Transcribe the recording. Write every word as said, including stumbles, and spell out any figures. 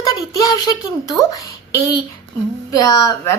ইতিহাসে কিন্তু এই।